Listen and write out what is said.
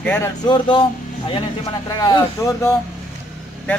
Que era el zurdo. Allá encima la entrega al zurdo.